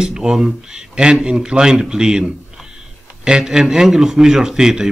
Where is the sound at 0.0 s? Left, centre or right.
Centre.